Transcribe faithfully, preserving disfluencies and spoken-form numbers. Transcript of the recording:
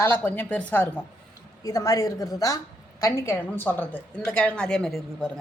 தலை கொஞ்சம் பெருசாக இருக்கும். இதை மாதிரி இருக்கிறது தான் கன்னிக்கிழங்குன்னு சொல்கிறது. இந்த கிழங்கு அதே மாதிரி இருக்குது பாருங்கள்.